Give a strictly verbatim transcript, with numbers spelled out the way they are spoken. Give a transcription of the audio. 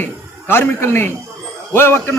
కార్మికుల్ని ఓ ఒక్క.